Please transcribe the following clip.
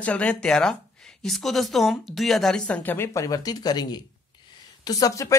चल रहे हैं 13, इसको दोस्तों हम द्विआधारी संख्या में परिवर्तित करेंगे। तो सबसे पहले।